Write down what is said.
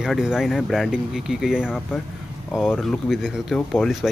यह डिज़ाइन है, ब्रांडिंग भी की गई है यहाँ पर और लुक भी देख सकते हो, पॉलिश।